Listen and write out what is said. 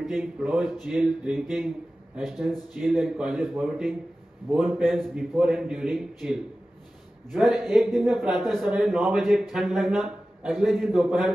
Close chill, drinking hastens chill and causes vomiting, bone pains before and during chill. ज्वर एक दिन में प्रातः सवेरे 9 बजे ठंड लगना, अगले दिन दोपहर।